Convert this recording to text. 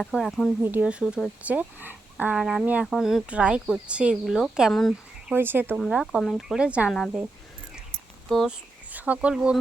দেখো এখন video shoot হচ্ছে, আর আমি এখন ট্রাই করছি এগুলো কেমন হয়েছে তোমরা কমেন্ট করে জানাবে। তো সকল বন্ধু।